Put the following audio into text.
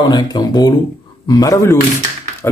Né? Que é um bolo maravilhoso.